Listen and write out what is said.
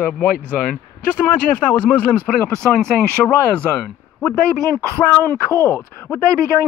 White zone. Just imagine if that was Muslims putting up a sign saying Sharia zone. Would they be in Crown Court? Would they be going